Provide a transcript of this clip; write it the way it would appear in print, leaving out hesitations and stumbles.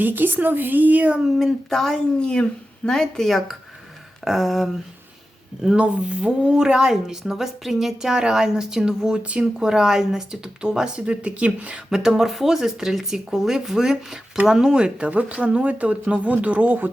Якісь нові ментальні, знаєте, як нову реальність, нове сприйняття реальності, нову оцінку реальності. Тобто у вас ідуть такі метаморфози, стрільці, коли ви плануєте от нову дорогу.